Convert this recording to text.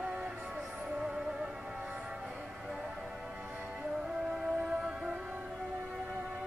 (no speech)